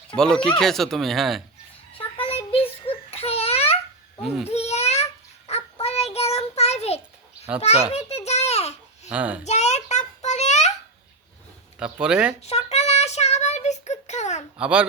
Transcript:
বলো কি খেয়েছো তুমি? হ্যাঁ। সকালে বিস্কুট খায়া মুখ ধুয়ে তারপরে গেলাম প্রাইভেট। আচ্ছা। প্রাইভেটে যায়। হ্যাঁ। যায় তারপরে তারপরে সকালে আসে আবার বিস্কুট খেলাম। আবার।